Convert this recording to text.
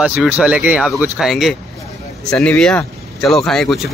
Sweets वाले के यहाँ पे कुछ खाएंगे। सन्नी भैया चलो खाएं कुछ।